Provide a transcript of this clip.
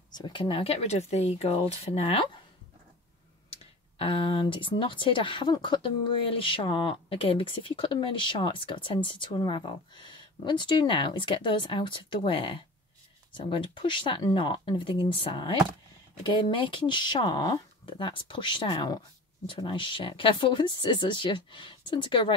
So we can now get rid of the gold for now. And it's knotted. I haven't cut them really short again, because if you cut them really short, it's got a tendency to unravel. What I'm going to do now is get those out of the way. So I'm going to push that knot and everything inside. Again, making sure that that's pushed out into a nice shape. Careful with scissors, you tend to go right